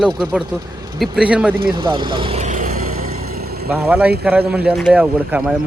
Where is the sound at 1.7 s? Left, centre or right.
Centre; by 3.6 s right.